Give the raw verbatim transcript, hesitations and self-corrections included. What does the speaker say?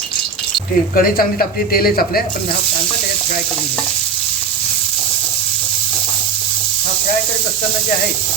ते कढई चांगली तापली, तेलही तापले. आपण हा कांदा त्याच्यात फ्राय करून घेऊया. हा फ्राय करत असताना जे आहे.